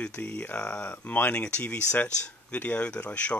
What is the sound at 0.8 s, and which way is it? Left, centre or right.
Speech, left.